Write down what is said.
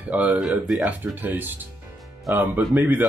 The aftertaste. But maybe the